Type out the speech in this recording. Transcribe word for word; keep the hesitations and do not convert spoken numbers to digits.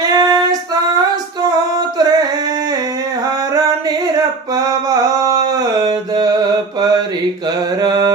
સ્તોત્રે હર નિરપવાદ પરિકર.